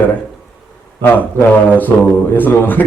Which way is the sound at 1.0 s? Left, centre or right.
Left.